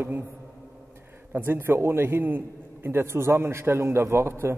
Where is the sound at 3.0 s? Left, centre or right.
Right.